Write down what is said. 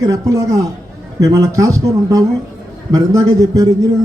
రెప్పలాగా మేము అలా కాసుకొని ఉంటాము. మరి ఇందాకే చెప్పారు, ఇంజనీరింగ్.